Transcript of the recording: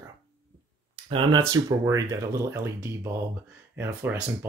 I'm not super worried that a little LED bulb and a fluorescent bulb